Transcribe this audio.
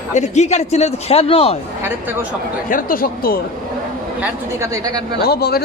এটা কি কাটছেন? এটা খ্যার নয়, খ্যারের থেকেও শক্ত। খ্যার তো শক্ত। খ্যার যদি কাটে এটা কাটবে না। ও বাবা, এটা।